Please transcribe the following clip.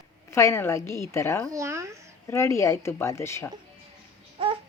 Final ಆಗಿ ಈ ಥರ ರೆಡಿ ಆಯಿತು ಬಾದುಷಾ.